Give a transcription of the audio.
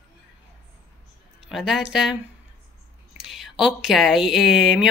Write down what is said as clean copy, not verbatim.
Vedete? Ok, mio.